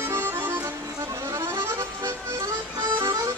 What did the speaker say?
(no speech)